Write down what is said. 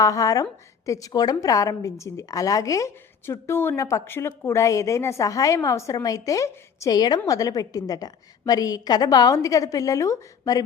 ఆహారం తెచ్చుకోవడం ప్రారంభించింది. అలాగే చుట్టూ ఉన్న పక్షులకు కూడా ఏదైనా సహాయం అవసరమైతే చేయడం మొదలుపెట్టిందట. మరి కథ బాగుంది కదా పిల్లలు. మరి.